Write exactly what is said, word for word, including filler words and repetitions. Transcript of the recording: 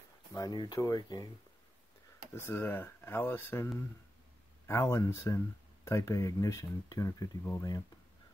My new toy came. This is a Allison, Alanson Type A ignition, two hundred fifty volt amp.